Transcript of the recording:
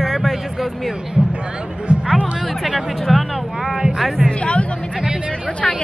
Everybody just goes mute. I will literally take our pictures. I don't know why. She always want me to take our pictures. We're trying to get